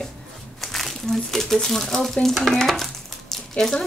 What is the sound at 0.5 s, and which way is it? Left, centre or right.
Speech, centre.